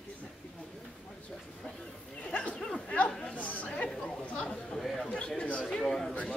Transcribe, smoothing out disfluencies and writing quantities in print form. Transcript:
Around in circles.